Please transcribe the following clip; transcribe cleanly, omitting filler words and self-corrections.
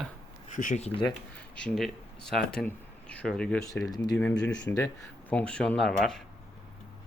Şu şekilde. Şimdi saatin şöyle gösterelim. Düğmemizin üstünde fonksiyonlar var.